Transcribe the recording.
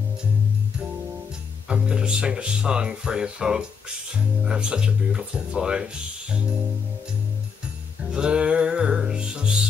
I'm going to sing a song for you folks. I have such a beautiful voice. There's a